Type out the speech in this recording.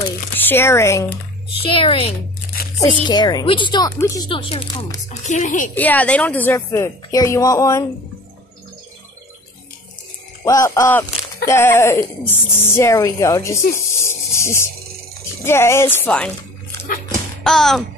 Sharing. Sharing. It's caring. We just don't share with homeless. I'm kidding. Yeah, they don't deserve food. Here, you want one? Well, there we go. Just yeah, it's fine.